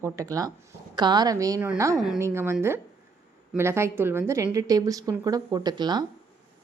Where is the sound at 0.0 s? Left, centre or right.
Centre.